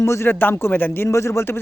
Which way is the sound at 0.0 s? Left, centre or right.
Left.